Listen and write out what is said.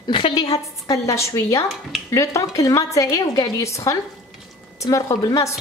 نخليها تتقلى شوية le temps que الماء تاعي وقاعد يسخن، تمرقوا بالماء.